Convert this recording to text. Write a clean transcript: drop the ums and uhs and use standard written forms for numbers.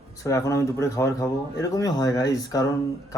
So এখন আমি দুপুরে খাবার খাবো। এরকমই হয় গাইজ, কারণ।